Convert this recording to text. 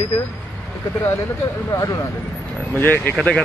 ते एकत्र आलेलं ते आढळून आलेलं. म्हणजे एखाद्या.